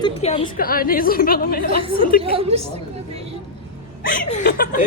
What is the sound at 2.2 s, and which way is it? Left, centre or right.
Speech, centre.